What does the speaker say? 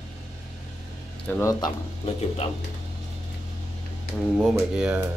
Cho nó tầm, nó chịu tầm. Mua mấy cái.